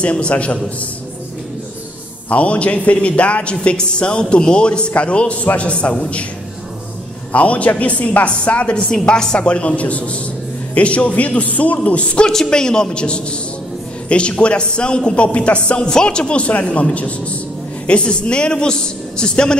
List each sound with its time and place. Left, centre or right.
0.0 s a man's voice: left
2.2 s a man's voice: left
7.3 s a man's voice: left
12.3 s a man's voice: centre